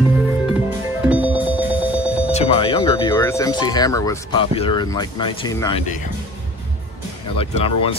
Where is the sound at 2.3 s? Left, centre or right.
Left.